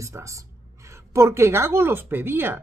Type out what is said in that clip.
Porque Gago los pedía.